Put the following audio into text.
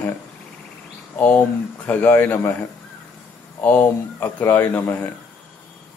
ओम खगाय नमः। ओम अकराय नमः।